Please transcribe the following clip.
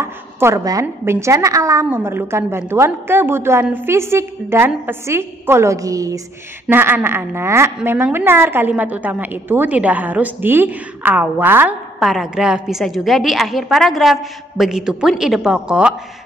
Korban bencana alam memerlukan bantuan kebutuhan fisik dan psikologis. Nah, anak-anak, memang benar kalimat utama itu tidak harus di awal paragraf, bisa juga di akhir paragraf. Begitupun ide pokok.